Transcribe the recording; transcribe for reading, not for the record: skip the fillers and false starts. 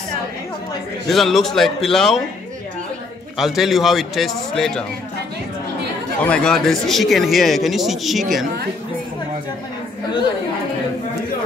This one looks like pilau. I'll tell you how it tastes later. Oh my God, there's chicken here. Can you see chicken?